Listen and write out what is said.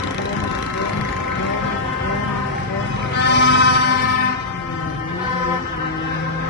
(no speech)